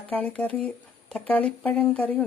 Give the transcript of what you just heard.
തക്കാളിപ്പഴം കറി.